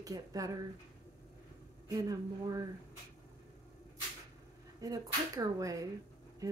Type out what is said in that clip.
Get better in a quicker way.